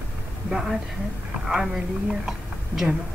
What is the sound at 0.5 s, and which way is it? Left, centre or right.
A woman's voice, centre.